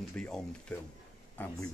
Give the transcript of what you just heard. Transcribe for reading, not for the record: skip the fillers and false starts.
Be on film, and we